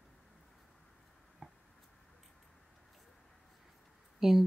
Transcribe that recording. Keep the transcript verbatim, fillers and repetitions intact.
In.